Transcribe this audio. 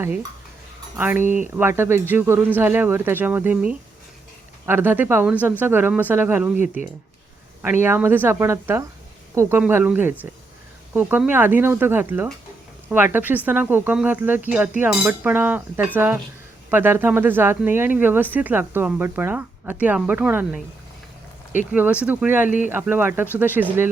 आहे. आणि वाटप एकजीव करून झाल्यावर त्याच्यामध्ये मी अर्धा ते पाऊण चमचा गरम मसाला घालून घेते आहे. आणि यामध्येच आपण आत्ता कोकम घालून घ्यायचं आहे. कोकम मी आधी नव्हतं घातलं. वाटप शिजताना कोकम घातलं की अति आंबटपणा त्याचा पदार्थामध्ये जात नाही आणि व्यवस्थित लागतो आंबटपणा, अति आंबट होणार नाही. एक व्यवस्थित उकळी आली, आपलं वाटपसुद्धा शिजलेलं.